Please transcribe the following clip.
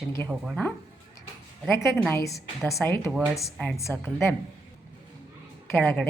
ಹೋಗೋಣ. Recognise the sight words and circle them. ಕೆಳಗಡೆ.